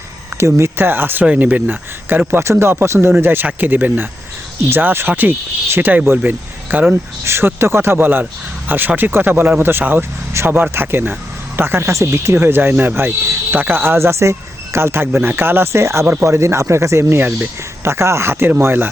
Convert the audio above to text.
কেউ মিথ্যা আশ্রয় নেবেন না, কারো পছন্দ অপছন্দ অনুযায়ী সাক্ষী দেবেন না, যা সঠিক সেটাই বলবেন। কারণ সত্য কথা বলার আর সঠিক কথা বলার মতো সাহস সবার থাকে না। টাকার কাছে বিক্রি হয়ে যায় না ভাই। টাকা আজ আছে, কাল থাকবে না, কাল আছে, আবার পরের দিন আপনার কাছে এমনি আসবে। টাকা হাতের ময়লা।